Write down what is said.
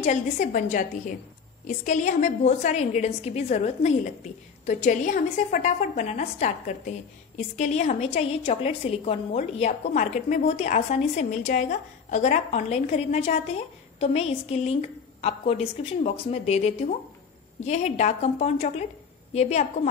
जल्दी से बन जाती है। इसके लिए हमें बहुत सारे इंग्रेडिएंट्स की भी ज़रूरत नहीं लगती। तो चलिए हम इसे फटाफट बनाना स्टार्ट करते हैं। इसके लिए हमें चाहिए chocolate silicone mould. ये आपको मार्केट में बहुत ही आसानी से मिल जाएगा। अगर आप ऑनलाइन खरीदना चाहते हैं तो मैं इसकी लिंक आपको डिस्क्रिप्शन बॉक्स में दे देती हूँ। ये है dark compound chocolate, ये भी आपको।